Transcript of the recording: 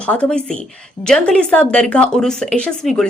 ಭಾಗವಹಿಸಿ ಜಂಗಲಿ ಸಾಬ್ ದರ್ಗಾ ಉರುಸ್ ಯಶಸ್ವಿಗೊಳಿಸಿ.